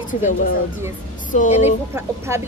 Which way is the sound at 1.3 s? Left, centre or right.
Left.